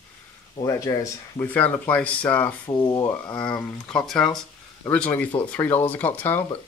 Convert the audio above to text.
All that jazz. We found a place for cocktails. Originally we thought $3 a cocktail, but